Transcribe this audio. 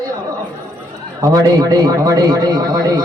અમાડી અમાડી અમાડી.